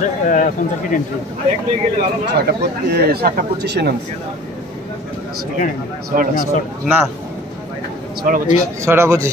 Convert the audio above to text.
7:25 নামছি। না, 6:25।